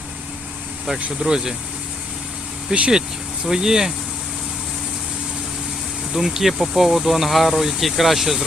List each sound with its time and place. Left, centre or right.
1.2 s speech: centre
2.7 s speech: centre
6.1 s speech: centre